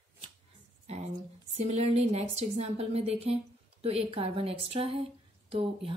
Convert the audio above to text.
And similarly next example में देखें तो एक कार्बन एक्स्ट्रा है तो यहाँ।